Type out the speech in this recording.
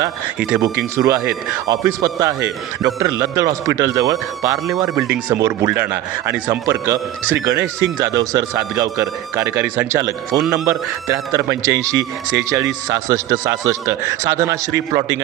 इथे बुकिंग सुरू आहेत. ऑफिस पत्ता आहे डॉक्टर लद्दड हॉस्पिटलजवळ, पार्लेवार बिल्डिंग समोर, बुलढाणा. आणि संपर्क श्री गणेश सिंग जाधव सर सातगावकर, कार्यकारी संचालक. Phone number 7385466666. Sadhanashri plotting.